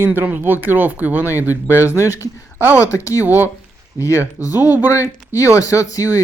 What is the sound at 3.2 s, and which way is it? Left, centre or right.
Speech, right.